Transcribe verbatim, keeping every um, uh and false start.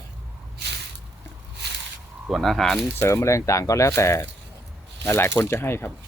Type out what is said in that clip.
ส่วนอาหารเสริมอะไรต่างๆก็แล้วแต่ หลายๆคนจะให้ครับ